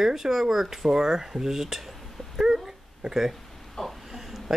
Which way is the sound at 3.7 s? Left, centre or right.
Centre.